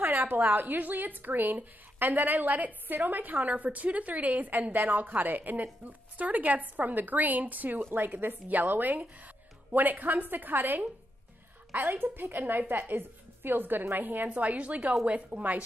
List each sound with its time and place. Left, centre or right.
0.0 s speech: right
12.0 s a woman's voice: right